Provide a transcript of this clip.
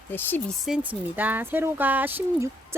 네, 12cm입니다. 세로가 16.